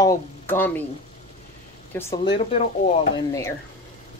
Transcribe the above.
All gummy. Just a little bit of oil in there.